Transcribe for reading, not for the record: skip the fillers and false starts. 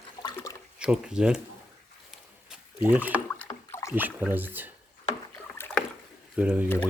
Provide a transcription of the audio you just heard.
Çok güzel bir iç parazit görevi görüyor.